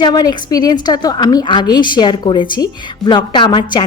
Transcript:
যাওয়ার এক্সপিরিয়েন্সটা তো আমি আগেই শেয়ার করেছি, ব্লগটা আমার।